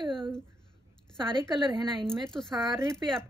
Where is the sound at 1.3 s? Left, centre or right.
Centre.